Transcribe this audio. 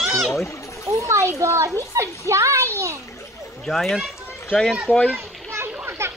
Oy. Oh my God, he's a giant. Giant, giant koi. Yeah, he want that.